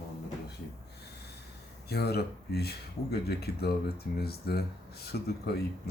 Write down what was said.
Bismillahirrahmanirrahim. Ya Rabbi, bu geceki davetimizde Sıdıka İbn